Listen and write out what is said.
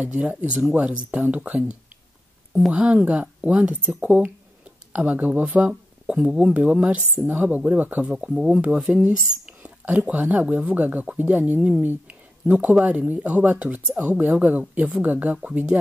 Bagira izo ndwara zitandukanye. Umuhanga wanditse ko abagabo bava ku mubumbe wa Mars naho abagore bakava ku mubumbe wa Venus, ariko aha ntabwo yavugaga ku bijyanye n'uko baremwe, aho baturutse, ahubwo yavugaga ku bijyanye.